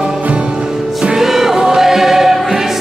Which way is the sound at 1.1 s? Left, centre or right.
Centre.